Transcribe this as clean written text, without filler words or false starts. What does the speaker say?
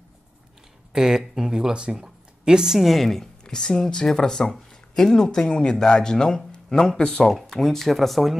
É 1,5. Esse N, esse índice de refração, ele não tem unidade, não? Não, pessoal. O índice de refração ele